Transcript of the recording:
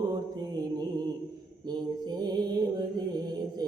నీ సేవ చేసే.